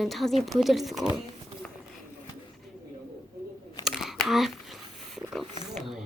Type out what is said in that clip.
자세히 보여드릴 수가 없어요.